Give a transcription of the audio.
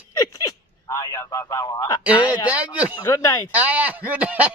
Haya, sawa sawa. Thank you. Good night. Aya, good night.